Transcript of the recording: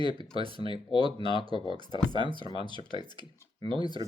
Підписаний однаково екстрасенс Роман Шептицький. Ну і зробіть.